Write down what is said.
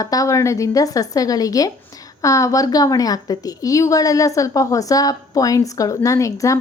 ವಾತಾವರಣದಿಂದ ಸಸ್ಯಗಳಿಗೆ ವರ್ಗಾವಣೆ ಆಗ್ತೈತಿ. ಇವುಗಳೆಲ್ಲ ಸ್ವಲ್ಪ ಹೊಸ ಪಾಯಿಂಟ್ಸ್ಗಳು. ನಾನು ಎಕ್ಸಾಮ್.